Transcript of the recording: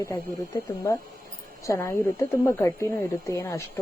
ಆಗಿರುತ್ತೆ, ತುಂಬ ಚೆನ್ನಾಗಿರುತ್ತೆ, ತುಂಬ ಗಟ್ಟಿನೂ ಇರುತ್ತೆ. ಏನು ಅಷ್ಟು.